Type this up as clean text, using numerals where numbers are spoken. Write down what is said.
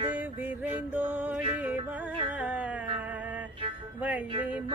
விரைந்தோடி வா வள்ளி.